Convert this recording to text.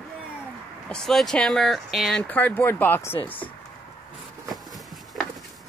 A sledgehammer and cardboard boxes.